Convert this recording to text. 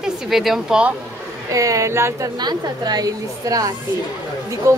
Si vede un po' l'alternanza tra gli strati di.